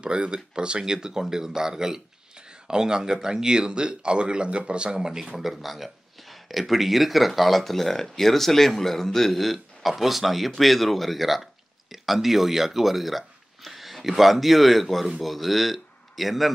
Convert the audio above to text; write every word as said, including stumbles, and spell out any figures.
பிரசங்கித்து கொண்டிருந்தார்கள். அவங்க அங்கே தங்கியிருந்து அவர்கள் அங்கே பிரசங்கம் பண்ணி கொண்டிருந்தாங்க. இப்படி இருக்கிற காலத்தில் எருசலேமில் இருந்து அப்போஸ்தலனாகிய பேதுரு வருகிறார், அந்தியோகியாவுக்கு வருகிறார். இப்போ அந்தியோகியாவுக்கு வரும்போது என்ன